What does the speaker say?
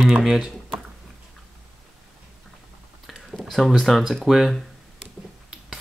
Powinien mieć. Są wystające kły.